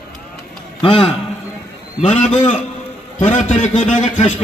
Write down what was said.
Ha, mana bu qora trikodagi.